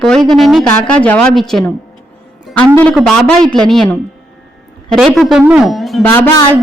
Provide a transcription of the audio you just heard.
పోయిదనని కాకా జవాబిచ్చెను. అందులకు బాబా ఇట్లనియను, రేపు పొమ్ము, బాబా.